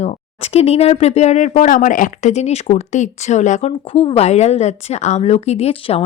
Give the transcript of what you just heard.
আজকে ডিনার প্রিপেয়ারের পর আমার একটা জিনিস করতে ইচ্ছা হলো, এখন খুব ভাইরাল যাচ্ছে আমলকি দিয়ে।